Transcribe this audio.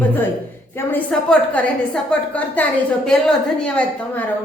બધોય કે અમને સપોર્ટ કરે ને સપોર્ટ કરતા રહીજો. પહેલો ધન્યવાદ તમારો.